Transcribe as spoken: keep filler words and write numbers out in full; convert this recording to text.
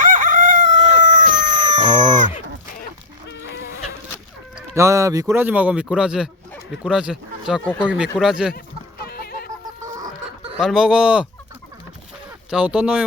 어. 야야, 미꾸라지 먹어, 미꾸라지. 미꾸라지. 자, 꼭꼭이 미꾸라지. 빨리 먹어. 자, 어떤 놈이.